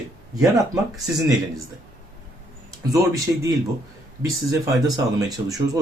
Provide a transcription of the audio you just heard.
Yaratmak sizin elinizde. Zor bir şey değil bu. Biz size fayda sağlamaya çalışıyoruz.